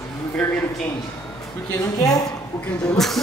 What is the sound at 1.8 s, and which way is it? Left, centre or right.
Speech, left.